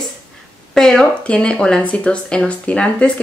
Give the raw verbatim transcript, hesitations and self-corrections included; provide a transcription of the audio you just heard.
Pero tiene holancitos en los tirantes.